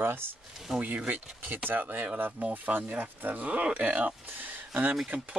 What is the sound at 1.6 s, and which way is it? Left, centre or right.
Speech, right.